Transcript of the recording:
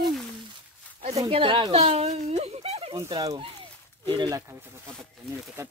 Un trago. Un trago. Tira la cabeza para acá para que se mire que está.